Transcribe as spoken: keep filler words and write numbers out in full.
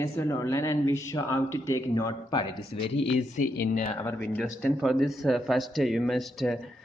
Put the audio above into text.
M S World Online and we show how to take notepad. It is very easy in uh, our Windows ten. For this, uh, first uh, you must uh,